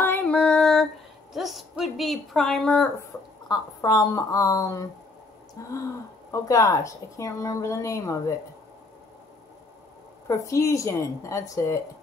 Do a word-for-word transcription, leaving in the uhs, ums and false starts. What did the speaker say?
Primer. This would be primer from, um, oh gosh, I can't remember the name of it. Profusion, that's it.